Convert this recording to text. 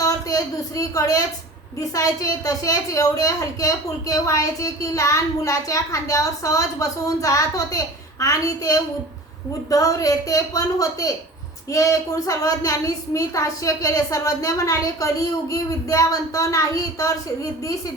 तर ते दुसरीकडेच दिसायचे. तसेच एवढे हलके फुलके व्हायचे की लहान मुलाच्या खांद्यावर सहज बसून जात होते आणि ते उद्धव रेते पण होते. हे ऐकून सर्वज्ञांनी स्मित हास्य केले. सर्वज्ञ म्हणाले, कलियुगी विद्यावंत नाही तर रिद्धी.